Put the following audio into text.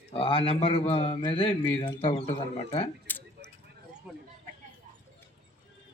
ఆ నెంబర్ మీదే మీదంతా ఉంటుంది అనమాట.